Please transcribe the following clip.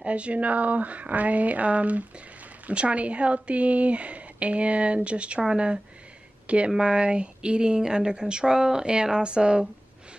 As you know, I'm trying to eat healthy and just trying to get my eating under control, and also